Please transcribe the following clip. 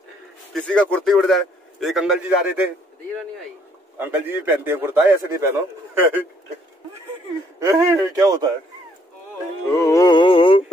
किसी का कुर्ती उड़ जाए। एक अंकल जी जा रहे थे, अंकल जी भी पहनते हैं कुर्ता, ऐसे नहीं पहनो। क्या होता है?